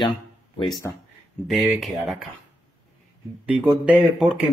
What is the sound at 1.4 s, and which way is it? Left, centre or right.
Speech, centre.